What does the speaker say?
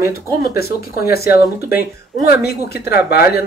Com uma pessoa que conhece ela muito bem, um amigo que trabalha.